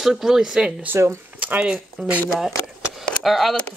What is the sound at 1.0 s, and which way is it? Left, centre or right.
Speech, right.